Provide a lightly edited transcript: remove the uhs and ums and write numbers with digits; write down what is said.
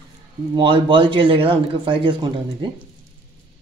మామూలు బాయిల్ చేయలేదు కదా, అందుకే ఫ్రై చేసుకుంటాను ఇది.